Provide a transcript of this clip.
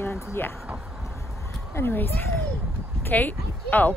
And yeah. Anyways, Kate? Oh.